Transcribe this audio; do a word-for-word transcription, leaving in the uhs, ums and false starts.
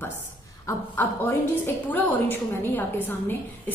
बस अब अब ऑरेंजेस, एक पूरा ऑरेंज को मैंने ये आपके सामने।